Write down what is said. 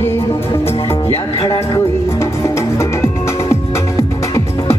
या खड़ा कोई।